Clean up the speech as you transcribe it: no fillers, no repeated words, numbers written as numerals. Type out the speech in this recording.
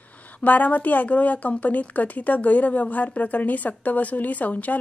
Baramati agro या कंपनीत कथित गैरव्यवहार प्रकरणी सक्तवसुली संचालक.